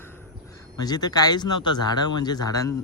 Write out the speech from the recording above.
म्हणजे ते काहीच नव्हतं, झाडं म्हणजे झाडां.